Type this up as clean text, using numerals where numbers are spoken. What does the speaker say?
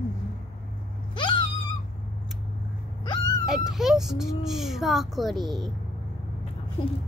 It tastes chocolatey.